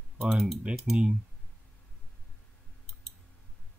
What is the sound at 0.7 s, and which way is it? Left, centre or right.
Speech, right.